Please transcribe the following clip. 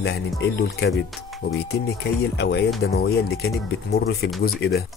اللي هننقله الكبد، وبيتم كي الأوعية الدموية اللي كانت بتمر في الجزء ده.